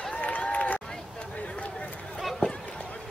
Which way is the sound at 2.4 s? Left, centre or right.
Left.